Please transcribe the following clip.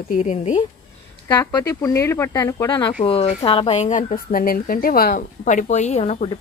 తీరింది. కాకపోతే ఇప్పుడు నీళ్లు పట్టడానికి కూడా నాకు చాలా భయంగా అనిపిస్తుందండి, ఎందుకంటే పడిపోయి ఏమైనా.